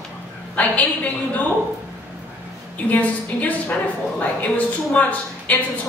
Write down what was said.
Like anything you do, you get suspended for. Like it was too much intertwined.